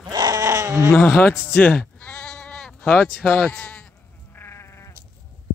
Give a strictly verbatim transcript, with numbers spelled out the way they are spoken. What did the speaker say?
No chodźcie. Chodź, chodź.